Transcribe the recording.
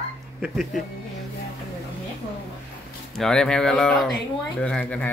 Rồi đem heo ra luôn. Đưa hai trên hai.